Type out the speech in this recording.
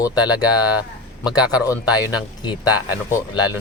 Talaga magkakaroon tayo ng kita. Ano po, lalo